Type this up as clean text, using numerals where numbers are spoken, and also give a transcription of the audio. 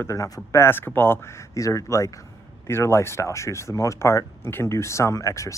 They're not for basketball. These are lifestyle shoes for the most part and can do some exercise.